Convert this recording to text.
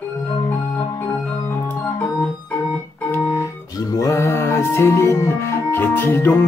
Dis-moi, Céline, qu'est-il donc